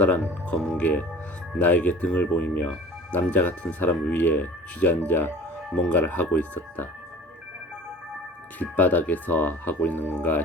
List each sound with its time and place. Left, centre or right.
0.0 s speech: left
8.5 s speech: left